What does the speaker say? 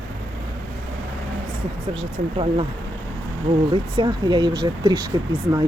Це вже центральна вулиця, я її вже трішки пізнаю.